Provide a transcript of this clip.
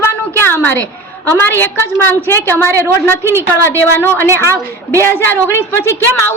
ક્યાં? અમારી એક જ માંગ છે કે અમારે રોડ નથી નીકળવા દેવાનો. અને આ 2019 પછી કેમ આવું?